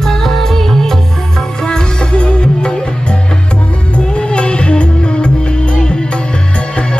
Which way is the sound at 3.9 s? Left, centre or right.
Left.